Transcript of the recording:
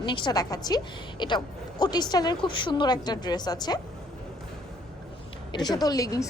নেক্সটটা দেখাচ্ছি, এটা কোটি স্টাইলের খুব সুন্দর একটা ড্রেস আছে, এটার সাথে লেগিংস।